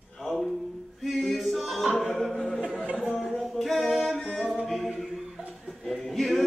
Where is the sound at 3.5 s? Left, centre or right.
Centre.